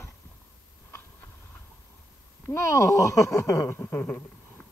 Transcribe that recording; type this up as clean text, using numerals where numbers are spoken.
No!